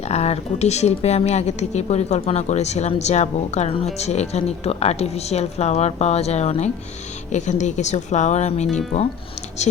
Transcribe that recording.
আর কুটির শিল্পে আমি আগে থেকেই পরিকল্পনা করেছিলাম যাব, কারণ হচ্ছে এখানে একটু আর্টিফিশিয়াল ফ্লাওয়ার পাওয়া যায় অনেক, এখান থেকে কিছু ফ্লাওয়ার আমি নিব।